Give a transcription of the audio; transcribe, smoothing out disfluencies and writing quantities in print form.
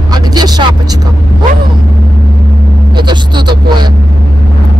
А где шапочка? Это что такое?